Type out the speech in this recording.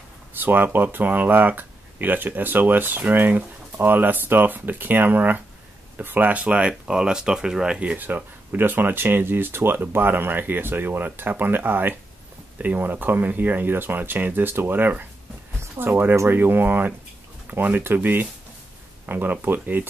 Swipe up to unlock. You got your SOS string, all that stuff, the camera, the flashlight, all that stuff is right here. So we just want to change these two at the bottom right here. So you want to tap on the eye, then you want to come in here and you just want to change this to whatever. So whatever you want it to be. I'm going to put